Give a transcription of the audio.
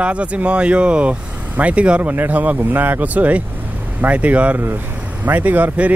आज चाहिँ म यो माइतीघर भन्ने ठाउँमा घुम्न आएको छु है। माइतीघर फेरि।